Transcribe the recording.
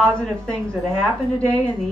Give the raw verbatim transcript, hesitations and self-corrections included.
Positive things that happened today in the